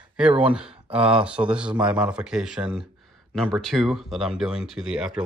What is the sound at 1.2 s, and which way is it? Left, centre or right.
Speech, centre.